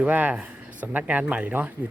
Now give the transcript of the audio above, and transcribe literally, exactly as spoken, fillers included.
ว่าสำนักงานใหม่เนาะอยู่